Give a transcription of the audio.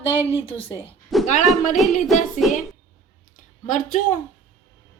દહીં લીધું છે, કાળા મરી લીધા છે, મરચું.